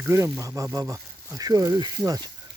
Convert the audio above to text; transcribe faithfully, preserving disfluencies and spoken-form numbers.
Görüyor musun? Bak bak bak. Bak. Bak şöyle üstünü aç.